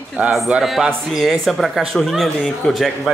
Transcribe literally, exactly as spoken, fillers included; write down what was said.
Agora paciência pra cachorrinha ali, hein? Porque o Jack vai